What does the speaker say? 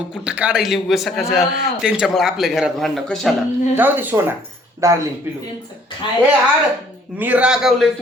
कुठं काढायली उगाच सकाळ सकाळ त्यांच्यामुळे आपल्या घरात भांडणं कशाला? जाऊ दे सोना, डार्लिंग पिलू. त्यांचं खाय. ए आड, मी रागावलंय.